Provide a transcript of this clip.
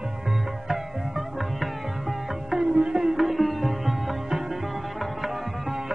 (no speech)